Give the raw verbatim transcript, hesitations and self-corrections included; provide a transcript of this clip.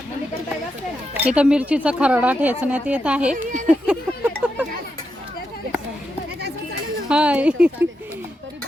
इथं मिरचीचा खरडा ठेचण्यात येत आहे. हाय.